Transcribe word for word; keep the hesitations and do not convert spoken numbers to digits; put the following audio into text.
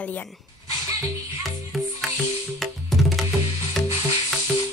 Kalian.